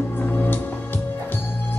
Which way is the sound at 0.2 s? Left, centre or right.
Left.